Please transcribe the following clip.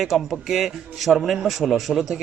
কমপক্ষে সর্বনিম্ন 16 থেকে।